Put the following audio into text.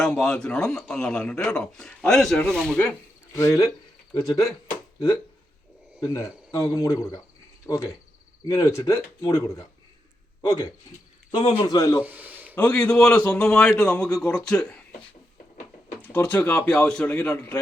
പാകത്തിനാണ് നടാനായിട്ട് കേട്ടോ. അതിനുശേഷം നമുക്ക് ട്രെയിൽ വെച്ചിട്ട് ഇത് പിന്നെ നമുക്ക് മൂടി കൊടുക്കാം. ഓക്കെ, ഇങ്ങനെ വെച്ചിട്ട് മൂടി കൊടുക്കാം. ഓക്കെ, സംഭവം മനസ്സിലായല്ലോ. നമുക്ക് ഇതുപോലെ സ്വന്തമായിട്ട് നമുക്ക് കുറച്ച് കുറച്ച് കാപ്പി ആവശ്യമുണ്ടെങ്കിൽ രണ്ട് ട്രേ.